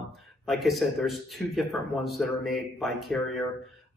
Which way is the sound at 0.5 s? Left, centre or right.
Centre.